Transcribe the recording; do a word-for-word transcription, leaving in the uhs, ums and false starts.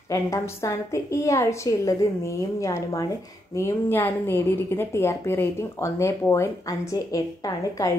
രണ്ടാം സ്ഥാനത്ത് ഈ ആഴ്ചയുള്ളത് നീയും ഞാനുമാണ്. നീയും ഞാനും നേടിയിരിക്കുന്ന T R P rating ഒന്ന് പോയിൻറ്റ് അഞ്ച് എട്ടാണ്.